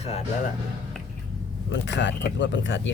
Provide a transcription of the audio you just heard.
ขาดแล้วล่ะ มันขาดขดลวดมันขาด